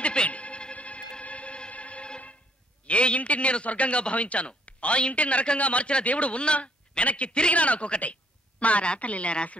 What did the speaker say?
తిప్పేయండి. ఏ ఇంటిని నేను స్వర్గంగా భావించాను ఆ ఇంటిని నరకంగా మార్చిన దేవుడు ఉన్నా వెనక్కి తిరిగినా నాకొకటే. మా రాతలు ఇలా రాసు.